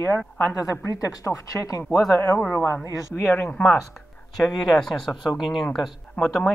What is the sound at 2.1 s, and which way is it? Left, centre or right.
Speech, left.